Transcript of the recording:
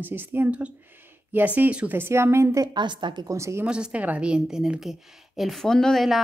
600 y así sucesivamente hasta que conseguimos este gradiente en el que el fondo de